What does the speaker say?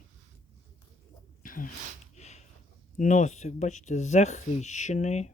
Носик, бачите, захищений.